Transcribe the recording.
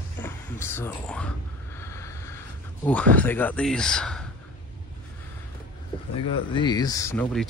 So, oh, they got these. They got these. Nobody